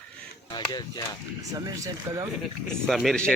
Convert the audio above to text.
Sameer Sheth Kadam. Sameer.